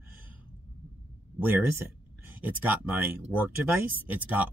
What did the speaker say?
Where is it? It's got my work device. It's got